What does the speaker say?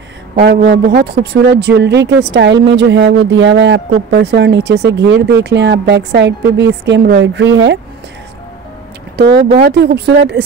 और वो बहुत खूबसूरत ज्वेलरी के स्टाइल में जो है वो दिया हुआ है आपको। ऊपर से और नीचे से घेर देख लें आप, बैक साइड पे भी इसके एम्ब्रॉयडरी है। तो बहुत ही खूबसूरत।